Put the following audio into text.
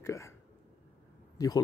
Dijo.